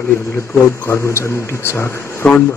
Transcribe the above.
हजुरले प्रयोग गर्नुहुन्छ भने ठिक छ, फ्रन्टमा।